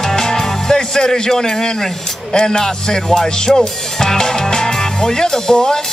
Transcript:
They said, is your name Henry? And I said, why, sure. Well, you're the boy.